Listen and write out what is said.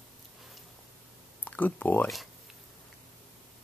Good boy.